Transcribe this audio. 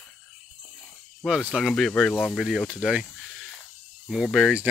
Well, it's not going to be a very long video today. More berries